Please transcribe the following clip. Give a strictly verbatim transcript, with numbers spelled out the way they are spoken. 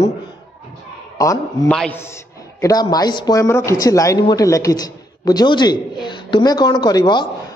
On mice. ଏଇଟା ମାଇସ୍ ପଏମ୍ର କିଛି line ମୁଁ ଏଠି ଲେଖିଛି, ବୁଝିହେଉଛି? ତୁମେ କ'ଣ କରିବ?